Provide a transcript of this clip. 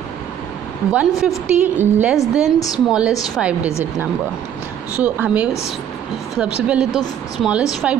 150 less than smallest 5 digit number. So हमें सबसे पहले तो स्मॉलेस्ट 5